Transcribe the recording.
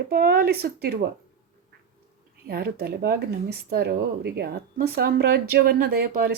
ದಯಪಾಲಿಸುತ್ತಿರುವ, ಯಾರು ತಲೆಬಾಗಿ ನಮಿಸ್ತಾರೋ ಅವರಿಗೆ ಆತ್ಮ ಸಾಮ್ರಾಜ್ಯವನ್ನು.